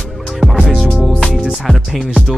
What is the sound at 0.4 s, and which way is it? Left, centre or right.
Music, centre.